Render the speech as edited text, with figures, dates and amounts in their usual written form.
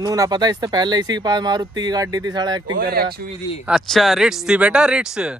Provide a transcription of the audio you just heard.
नू ना पता इससे पहले इसी के पास मारुति की गाड़ी थी, साला एक्टिंग कर रहा है। अच्छा रिट्स थी बेटा, रिट्स।